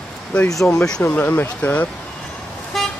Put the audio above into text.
Bu da 115 nömrəli məktəb.